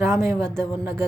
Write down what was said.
రామయ్య వద్ద ఉన్న.